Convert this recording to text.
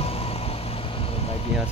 Bike यहाँ।